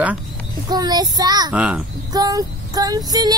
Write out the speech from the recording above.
Começar com.